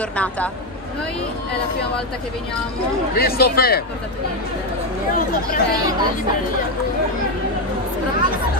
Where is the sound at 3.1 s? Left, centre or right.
Left.